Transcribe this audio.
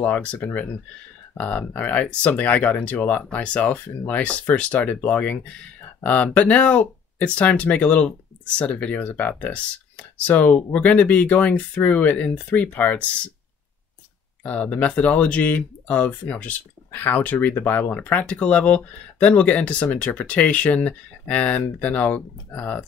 Blogs have been written. Something I got into a lot myself when I first started blogging. But now it's time to make a little set of videos about this. So we're going to be going through it in three parts. The methodology of, just how to read the Bible on a practical level. Then we'll get into some interpretation, and then I'll